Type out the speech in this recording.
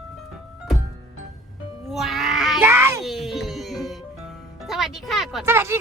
ว้าย สวัสดีค่ะก่อน สวัสดี